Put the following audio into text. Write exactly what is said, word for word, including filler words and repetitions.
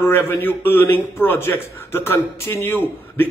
Revenue earning projects to continue the